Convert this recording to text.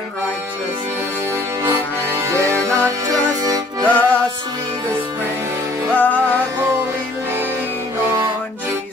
Righteousness. I dare not trust the sweetest friend, but wholly lean on Jesus.